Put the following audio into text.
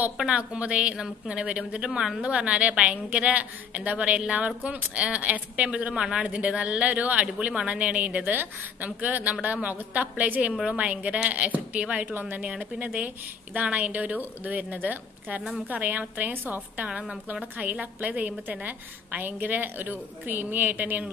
Open ആക്കുമ്പോൾ നമുക്കിങ്ങനെ വരും. ഇതിന്റെ മണം എന്ന് പറഞ്ഞാൽ ഭയങ്കര എന്താ പറയുക, എല്ലാവർക്കും എക്സ്പെക്ട് ചെയ്യാൻ പറ്റുന്നൊരു മണമാണ് ഇതിന്റെ. നല്ലൊരു അടിപൊളി മണം തന്നെയാണ് ഇതിന്റെത്. നമുക്ക് നമ്മുടെ മുഖത്ത് അപ്ലൈ ചെയ്യുമ്പോഴും ഭയങ്കര എഫക്റ്റീവ് ആയിട്ടുള്ള ഒന്ന് തന്നെയാണ്. പിന്നെ ഇതാണ് അതിന്റെ ഒരു ഇത് വരുന്നത്. കാരണം നമുക്കറിയാം അത്രയും സോഫ്റ്റാണ്. നമുക്ക് നമ്മുടെ കയ്യിൽ അപ്ലൈ ചെയ്യുമ്പോൾ തന്നെ ഭയങ്കര ഒരു ക്രീമി ആയിട്ട് തന്നെയാണ്.